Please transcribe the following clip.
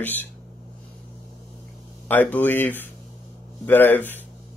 I believe that I've